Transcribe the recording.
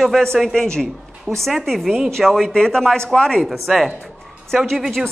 Eu ver se eu entendi. O 120 é 80 mais 40, certo? Se eu dividir o